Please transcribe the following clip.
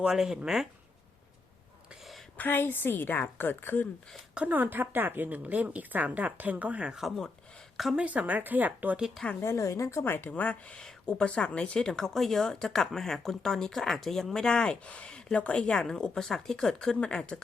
เลยเห็นไหม ไพ่สี่ดาบเกิดขึ้น เขานอนทับดาบอยู่หนึ่งเล่มอีกสามดาบแทงก็หาเขาหมด เขาไม่สามารถขยับตัวทิศทางได้เลย นั่นก็หมายถึงว่าอุปสรรคในชีวิตของเขาก็เยอะ จะกลับมาหาคุณตอนนี้ก็อาจจะยังไม่ได้ แล้วก็อีกอย่างหนึ่งอุปสรรคที่เกิดขึ้นมันอาจจะ